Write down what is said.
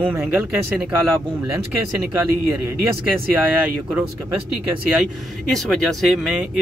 Boom angle कैसे निकाला, boom length कैसे निकाली, ये रेडियस कैसे आया, ये ग्रॉस कैपेसिटी कैसे आई। इस वजह से मैं।